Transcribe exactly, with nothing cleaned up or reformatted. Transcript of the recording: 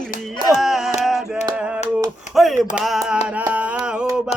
রিয়া দেও ওই বারাও।